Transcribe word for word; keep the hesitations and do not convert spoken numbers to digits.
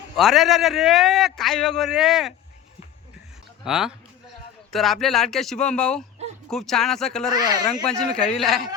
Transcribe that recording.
अरे रे रे रे, काय वेगो रे. हा, तर आपले लाडके शुभम भाऊ खूप छान असा कलर रंगपंचमी खेळलेला आहे.